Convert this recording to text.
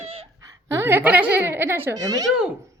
হ্যাঁ, এখানে আসো, এখানে আসো। এ মিঠু।